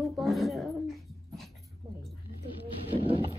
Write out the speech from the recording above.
Loop on the other one? Wait, I think.